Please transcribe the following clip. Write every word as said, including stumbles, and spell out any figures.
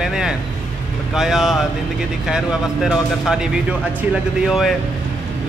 हैं बकाया जिंदगी दी खैर हुआ वसदे रहो। अगर साडी वीडियो अच्छी लगदी होए।